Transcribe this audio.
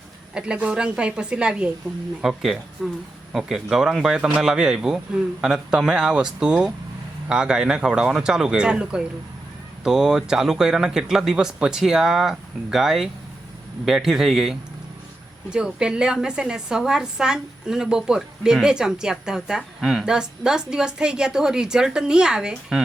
એટલે ગૌરાંગભાઈ પછી લાવી આપ્યું અમને. ઓકે, ગૌરાંગભાઈએ તમને લાવી આપ્યું અને તમે આ વસ્તુ આ ગાયને ખવડાવવાનું ચાલુ કર્યું. ચાલુ કર્યું. તો ચાલુ કર્યાના કેટલા દિવસ પછી આ ગાય બેઠી થઈ ગઈ? જો, પહેલે અમે છે ને સવાર, સાંજ અને બપોર બે બે ચમચી આપતા હતા. 10 10 દિવસ થઈ ગયા તો રિઝલ્ટ નહીં આવે.